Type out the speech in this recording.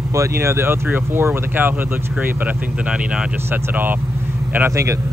But you know, the 0304 with the cowl hood looks great, but I think the 99 just sets it off. And I think